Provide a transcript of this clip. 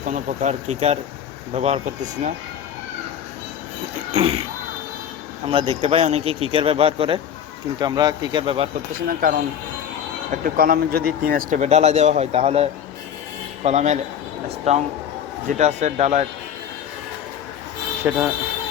কোনো প্রকার কিকার ব্যবহার করতেছি না। আমরা দেখতে পাই অনেকেই কিকার ব্যবহার করে, কিন্তু আমরা কিকার ব্যবহার করতেছি না, কারণ একটু কলামে যদি 3 স্টেপে ডালাই দেওয়া হয় তাহলে কলামের স্ট্রং যেটা আছে ডালাই সেটা।